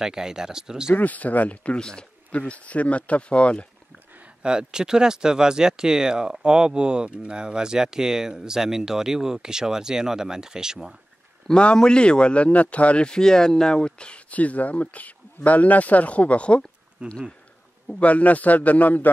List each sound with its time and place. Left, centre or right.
0.0 s speech: centre
0.9 s a man's voice: left
4.4 s speech: centre
11.4 s a man's voice: centre
17.0 s speech: right
17.8 s a man's voice: left